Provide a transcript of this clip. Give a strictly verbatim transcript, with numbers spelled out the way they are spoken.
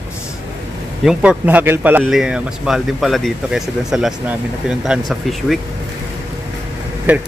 Yung pork knuckle pala, mas mahal din pala dito kaysa dun sa last namin na pinuntahan sa Fish Week. Pero